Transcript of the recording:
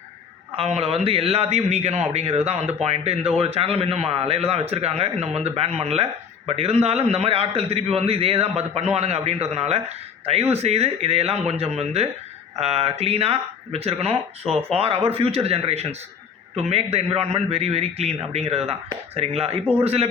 அவங்கள வந்து எல்லாத்தையும் நீக்கணும் அப்படிங்கிறது தான் வந்து பாயிண்ட்டு. இந்த ஒரு சேனலும் இன்னும் லைவில் தான் வச்சுருக்காங்க, இன்னும் வந்து பேன் பண்ணல. பட் இருந்தாலும் இந்த மாதிரி ஆட்கள் திருப்பி வந்து இதே தான் பண்ணுவானுங்க அப்படின்றதுனால தயவு செய்து இதையெல்லாம் கொஞ்சம் வந்து க்ளீனாக வச்சுருக்கணும். So for our future generations to make the environment very very clean அப்படிங்கிறது தான், சரிங்களா? இப்போ ஒரு சில